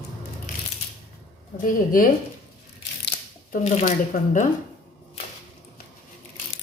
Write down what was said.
ನೋಡಿ, ಹೀಗೆ ತುಂಡು ಮಾಡಿಕೊಂಡು.